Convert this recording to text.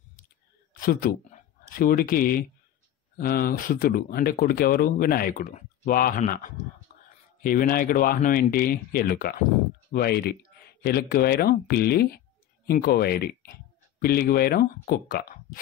సుతు, శివుడికి సుతుడు అంటే కొడుకు ఎవరు? వినాయకుడు. వాహన, ఈ వినాయకుడి వాహనం ఏంటి? ఎలుక. వైరి, ఎలుకకి వైరం పిల్లి, ఇంకో వైరి, పిల్లికి వైరం కుక్క.